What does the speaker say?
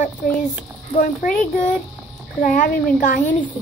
Part 3 is going pretty good because I haven't even got anything.